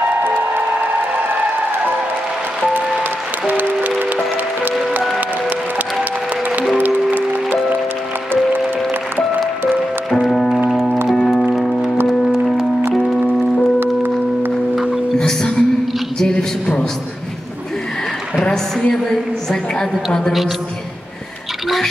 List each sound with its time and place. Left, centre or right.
0.0 s music: right
3.4 s music: right
6.8 s music: right
10.2 s music: centre
13.0 s music: centre
13.7 s music: right
15.1 s music: centre
16.2 s a sound: centre
18.4 s a sound: centre